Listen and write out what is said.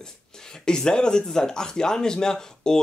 Ich selber sitze seit 8 Jahren nicht mehr.